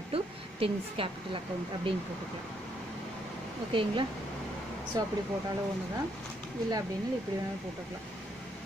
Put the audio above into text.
To Tins capital account அப்படின்னு போட்டுக்கலாம். ஓகேங்களா? ஸோ அப்படி போட்டாலும் ஒன்று தான், இல்லை அப்படின்னு இப்படி வேணாலும் போட்டுக்கலாம்.